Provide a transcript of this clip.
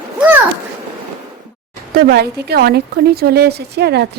তো বাড়ি থেকে অনেকক্ষণই চলে এসেছি, আর রাত্রে।